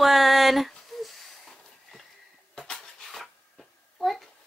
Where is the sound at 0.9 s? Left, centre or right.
Centre.